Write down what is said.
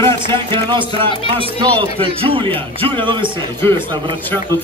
Grazie anche alla nostra mascotte Giulia. Giulia, dove sei? Giulia sta abbracciando.